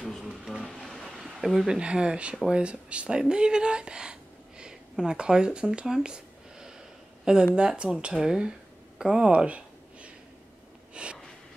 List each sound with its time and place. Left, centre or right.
0.2 s music: centre
0.7 s a sound: centre
1.7 s speech: centre
5.9 s a sound: centre
7.5 s speech: centre
11.0 s speech: right